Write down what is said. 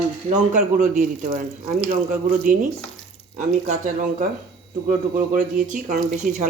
লঙ্কার গুঁড়ো দিয়ে দিতে পারেন। আমি লঙ্কার গুঁড়ো দিইনি, আমি কাঁচা লঙ্কা টুকরো টুকরো করে দিয়েছি, কারণ বেশি ঝাল।